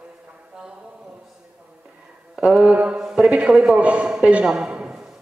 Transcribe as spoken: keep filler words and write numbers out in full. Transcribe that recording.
Prebytkový bol v bežnom.